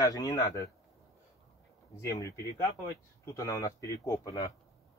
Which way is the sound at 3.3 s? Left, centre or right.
Centre.